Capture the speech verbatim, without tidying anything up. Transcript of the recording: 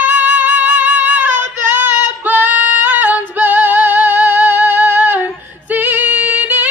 The bombs bursting.